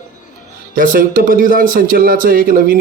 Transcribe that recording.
या संयुक्त पदवीदान संचलनाचं एक नवीन.